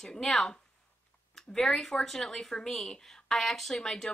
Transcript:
Now, very fortunately for me, my